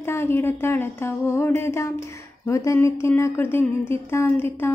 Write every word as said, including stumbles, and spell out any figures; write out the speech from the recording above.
தாகிட தள ஓடுதாம். உதனி தின்ன குர்தினி தித்தாம் தித்தாம்.